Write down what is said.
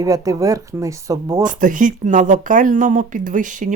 Дев'ятиверхний собор стоїть на локальному підвищенні.